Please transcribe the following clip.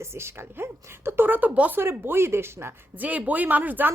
খালি। হ্যাঁ, তো তোরা তো বছরে বই দেস না, যে বই মানুষ।